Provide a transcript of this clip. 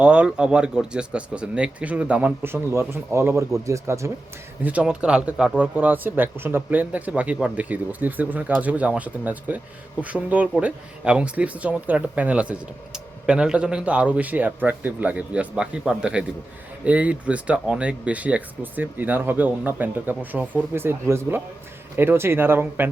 All over gorgeous কাজ করছে, নেক থেকে শুরু করে দামান portion, lower portion all over gorgeous কাজ হবে। নিচে চমৎকার হালকা কাটওয়ার্ক করা আছে। ব্যাক পোর্শনটা প্লেন থাকছে, বাকি পার্ট দেখিয়ে দিব। স্লিভসের পোর্শনে কাজ হবে জামার সাথে ম্যাচ করে খুব সুন্দর করে, এবং স্লিভসে চমৎকার একটা প্যানেল আছে, যেটা প্যানেলটার জন্য কিন্তু আরও বেশি অ্যাট্রাকটিভ লাগে। বাকি পার্ট দেখাই দিব। এই ড্রেসটা অনেক বেশি এক্সক্লুসিভ। ইনার হবে, ওড়না, প্যান্টের কাপড় সহ 4 পিস এই ড্রেসগুলো। এটা হচ্ছে ইনার এবং প্যান্ট।